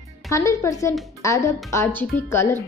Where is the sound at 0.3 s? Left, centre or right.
Centre.